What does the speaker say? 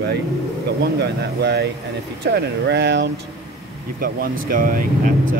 Way. You've got one going that way, and if you turn it around, you've got ones going at